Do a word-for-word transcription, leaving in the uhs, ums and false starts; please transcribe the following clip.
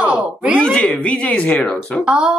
Really? V J, V J is here also. Oh.